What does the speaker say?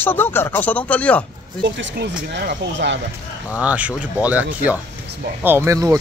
Calçadão, cara. Calçadão tá ali, ó. Porto Exclusive, né? A pousada. Ah, show de bola. É aqui, ó. Ó, o menu.